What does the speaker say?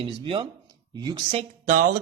Biyom yüksek dağlık.